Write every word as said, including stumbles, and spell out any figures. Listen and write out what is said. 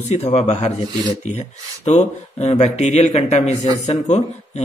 दूषित हवा बाहर जाती रहती है, तो बैक्टीरियल कंटामिनेशन को।